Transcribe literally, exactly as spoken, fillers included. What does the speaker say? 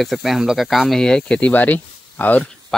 देख सकते हैं हम लोग का काम यही है खेती बाड़ी और।